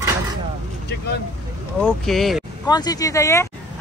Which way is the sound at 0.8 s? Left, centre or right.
Left.